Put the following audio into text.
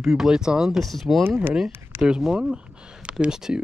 Boob lights on. This is one. Ready? There's one. There's two.